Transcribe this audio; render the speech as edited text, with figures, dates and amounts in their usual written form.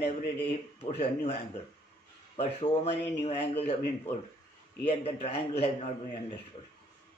Every day he puts a new angle. But so many new angles have been put, yet the triangle has not been understood.